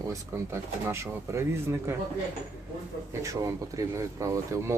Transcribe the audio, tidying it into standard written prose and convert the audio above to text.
Ось контакти нашого перевізника. Якщо вам потрібно відправити в